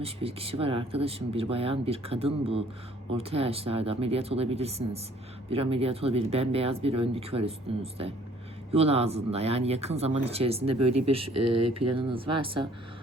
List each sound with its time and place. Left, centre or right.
0.0 s speech: centre
11.2 s speech: right
11.9 s speech: centre